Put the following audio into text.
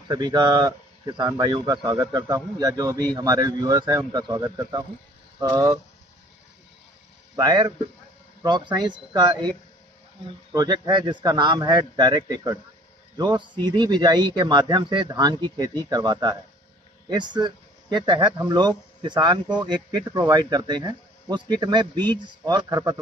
सभी का किसान भाइयों का स्वागत करता हूं, या जो अभी हमारे व्यूअर्स हैं उनका स्वागत करता हूं। Buyer crop science का एक प्रोजेक्ट है जिसका नाम है डायरेक्ट एकड़, जो सीधी बिजाई के माध्यम से धान की खेती करवाता है। इसके तहत हम लोग किसान को एक किट प्रोवाइड करते हैं। उस किट में बीज और खरपतवार।